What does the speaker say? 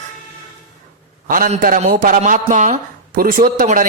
అనంతరము పరమాత్మ పురుషోత్తముడని.